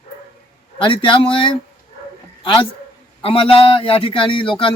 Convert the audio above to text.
आणि त्यामुळे आज आम्हाला या ठिकाणी लोकांना.